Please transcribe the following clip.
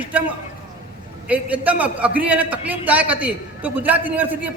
System એકદમ અઘરી અને તકલીફદાયક હતી, તો ગુજરાત યુનિવર્સિટીએ.